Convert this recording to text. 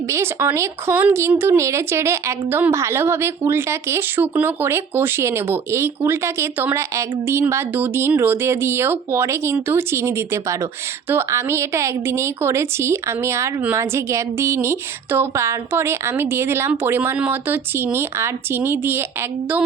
বেশ অনেকক্ষণ কিন্তু নেড়ে চেড়ে একদম ভালোভাবে কুলটাকে শুকনো করে কষিয়ে নেব। এই কুলটাকে তোমরা একদিন বা দুদিন রোদে দিয়েও পরে কিন্তু চিনি দিতে পারো। তো আমি এটা একদিনেই করেছি, আমি আর মাঝে গ্যাপ দিইনি। তো তারপরে আমি দিয়ে দিলাম পরিমাণ মতো চিনি, আর চিনি দিয়ে একদম।